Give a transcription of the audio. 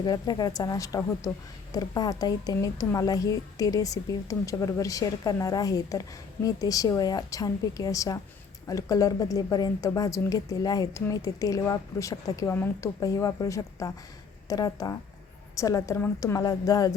वेगळ्या प्रकारचा नाश्ता होतो. तर पाहता इथे मी तुम्हाला ही ती रेसिपी तुमच्याबरोबर शेअर करणार आहे. तर मी इथे शेवया छानपैकी अशा कलर बदलेपर्यंत भाजून घेतलेल्या आहेत. तुम्ही इथे तेल वापरू शकता किंवा मग तूपही वापरू शकता. तर आता चला तर मग तुम्हाला.